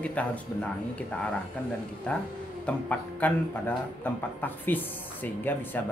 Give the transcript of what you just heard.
Kita harus benahi, kita arahkan dan kita tempatkan pada tempat tahfiz sehingga bisa.